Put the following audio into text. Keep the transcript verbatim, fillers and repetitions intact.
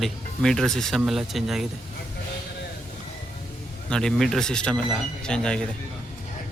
Metre system ಎಲ್ಲ change ಆಗಿದೆ ನೋಡಿ. ಮೀಟ್ರ್ ಸಿಸ್ಟಮ್ ಎಲ್ಲ ಚೇಂಜ್ ಆಗಿದೆ.